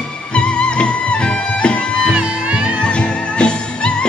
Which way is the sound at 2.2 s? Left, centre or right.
Right.